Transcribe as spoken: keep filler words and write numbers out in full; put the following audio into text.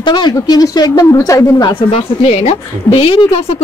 तपाईँहरूको केमिस्ट्री एकदम रुचाइदिनु भएको छ दर्शकले, होइन? धेरै दर्शकको।